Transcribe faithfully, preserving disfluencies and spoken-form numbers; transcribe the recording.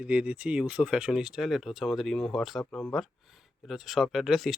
দিয়ে দিচ্ছি ইউসো fashion style, এটা হচ্ছে আমাদের imo WhatsApp number, এটা হচ্ছে শপ অ্যাড্রেস।